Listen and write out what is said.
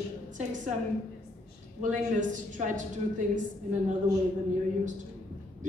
It takes some willingness to try to do things in another way than you're used to.